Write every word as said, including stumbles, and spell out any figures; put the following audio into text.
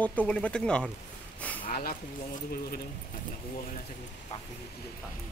Motor boleh tengah tu. Malah aku buang motor dulu ni. Nak buang lah saya. Pakai tiga empat.